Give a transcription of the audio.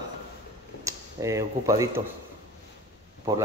Ocupaditos por la